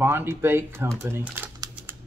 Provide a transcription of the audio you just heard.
Bondi Bait Company.